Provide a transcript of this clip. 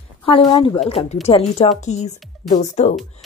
Hello and welcome to Telly Talkies. दोस्तों,